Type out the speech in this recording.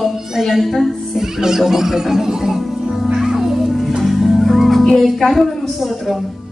La llanta se explotó completamente. Y el carro de nosotros.